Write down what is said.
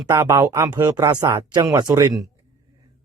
ตาเบาอำเภอปราสาทจังหวัดสุรินทร์